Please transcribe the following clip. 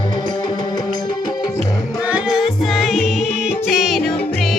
శ్రమలు సహించెను.